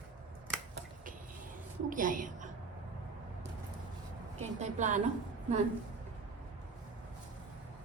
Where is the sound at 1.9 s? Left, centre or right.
Right.